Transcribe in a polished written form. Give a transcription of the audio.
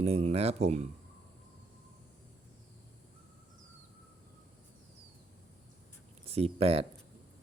1นะครับผม 48